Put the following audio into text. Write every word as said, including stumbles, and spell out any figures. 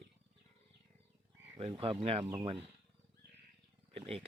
เบิ่งความงามของมัน เป็นเอก